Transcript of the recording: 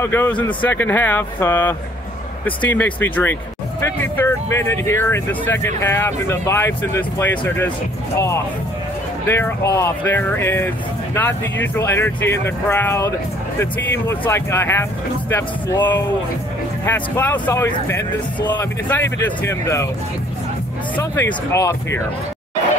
It goes in the second half. This team makes me drink. 53rd minute here in the second half, and the vibes in this place are just off. They're off. There is not the usual energy in the crowd. The team looks like a half step slow. Has Klauss always been this slow? I mean, it's not even just him, though. Something's off here.